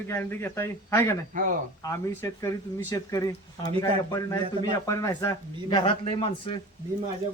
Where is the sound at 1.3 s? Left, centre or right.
Right.